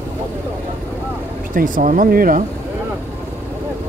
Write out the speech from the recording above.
Putain, ils sont vraiment nuls, hein.